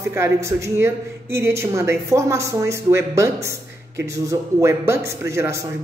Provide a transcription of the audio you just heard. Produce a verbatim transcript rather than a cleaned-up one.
Ficaria com seu dinheiro, iria te mandar informações do EBANX, que eles usam o EBANX para geração de